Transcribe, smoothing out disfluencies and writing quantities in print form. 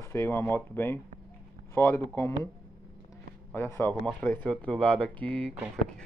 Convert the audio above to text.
Ser uma moto bem fora do comum. Olha só, vou mostrar esse outro lado aqui, como foi que